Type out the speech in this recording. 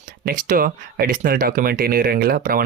Next additional document ಏನೂ ಇರೋಂಗಿಲ್ಲ. ಪ್ರಮಾಣ.